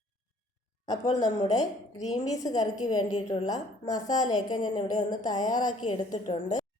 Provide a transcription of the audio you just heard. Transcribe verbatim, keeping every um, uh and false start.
അപ്പോൾ നമ്മുടെ green peas കറിക്ക് വേണ്ടിയിട്ടുള്ള മസാലയൊക്കെ ഞാൻ ഇവിടെ ഒന്ന് തയ്യാറാക്കി എടുത്തിട്ടുണ്ട്.